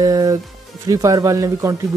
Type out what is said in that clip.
Free fire वाले ने भी कंट्रीब्यूट।